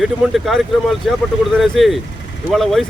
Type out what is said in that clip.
ఎటువంటి కార్యక్రమాలు చేపట్టకూడదనేసి ఇవాళ.